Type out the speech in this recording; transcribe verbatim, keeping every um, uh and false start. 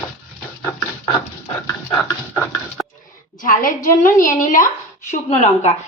ঝালের জন্য নিয়ে নিলাম শুকনো লঙ্কা।